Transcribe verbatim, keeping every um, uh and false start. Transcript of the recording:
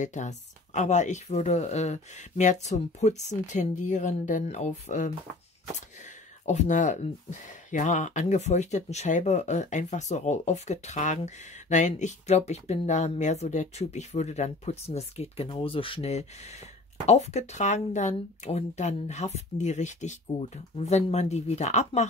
Das. Aber ich würde äh, mehr zum Putzen tendieren, denn auf, ähm, auf einer, ja, angefeuchteten Scheibe äh, einfach so aufgetragen. Nein, ich glaube, ich bin da mehr so der Typ, ich würde dann putzen, das geht genauso schnell. Aufgetragen dann und dann haften die richtig gut. Und wenn man die wieder abmacht,